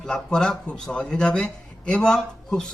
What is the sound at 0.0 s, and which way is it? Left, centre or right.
A man's voice, centre.